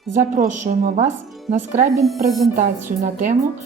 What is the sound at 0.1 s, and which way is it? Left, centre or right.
Speech, right.